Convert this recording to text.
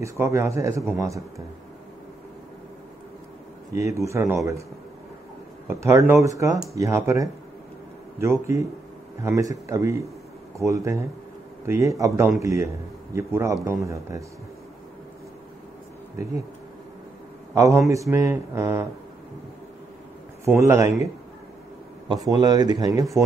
इसको आप यहाँ से ऐसे घुमा सकते हैं। ये दूसरा नॉब है इसका। और थर्ड नॉब इसका यहाँ पर है, जो कि हम इसे अभी खोलते हैं तो ये अप डाउन के लिए है, ये पूरा अप डाउन हो जाता है इससे। देखिए, अब हम इसमें फ़ोन लगाएंगे और फ़ोन लगा के दिखाएंगे। फ़ोन।